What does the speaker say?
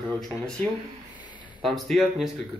Короче, уносил. Там стоят несколько.